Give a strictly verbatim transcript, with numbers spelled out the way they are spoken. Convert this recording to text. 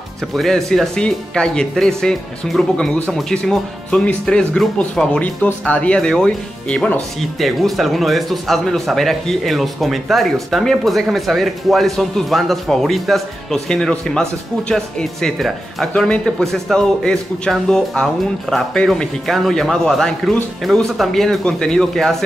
Se podría decir así, Calle trece, es un grupo que me gusta muchísimo, son mis tres grupos favoritos a día de hoy. Y bueno, si te gusta alguno de estos, házmelo saber aquí en los comentarios. También pues déjame saber cuáles son tus bandas favoritas, los géneros que más escuchas, etcétera. Actualmente pues he estado escuchando a un rapero mexicano llamado Adán Cruz, que me gusta también el contenido que hace.